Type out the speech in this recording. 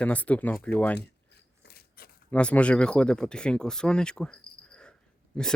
Наступного клювання. У нас може виходить потихеньку сонечко.